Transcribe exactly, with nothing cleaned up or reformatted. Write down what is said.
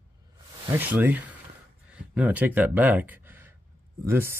Actually, no, I take that back. This